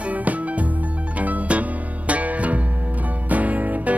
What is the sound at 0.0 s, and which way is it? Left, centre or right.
Music, right.